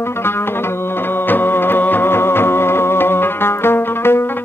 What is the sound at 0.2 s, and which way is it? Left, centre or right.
Music, left.